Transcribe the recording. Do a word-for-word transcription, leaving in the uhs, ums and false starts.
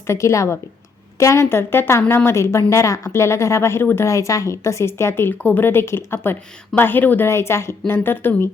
मस्तकी लावावे. त्यानंतर त्या तामणामधील भंडारा आपल्याला घराबाहेर उधळायचा आहे. तसेच त्यातील खोबरं देखील आपण बाहेर उधळायचं आहे. नंतर तुम्ही.